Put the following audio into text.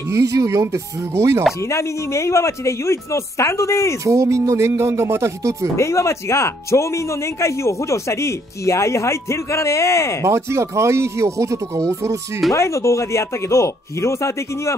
24ってすごいな。ちなみに明和町で唯一のスタンドです。町民の念願がまた一つ。明和町が町民の年会費を補助したり、気合入ってるからね。町が会員費を補助とか恐ろしい。前の動画でやったけど、広さ的には